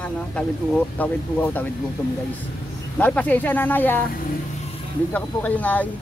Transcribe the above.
Ano, tawid puhaw, tawid gutom guys. Nay, pasensya na, Nay, ah. Bigyan ko po kayo, Nay.